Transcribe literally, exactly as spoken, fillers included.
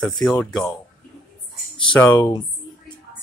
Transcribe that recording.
the field goal. So